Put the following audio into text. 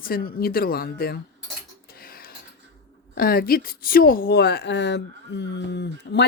Це Нідерланди. Від цього.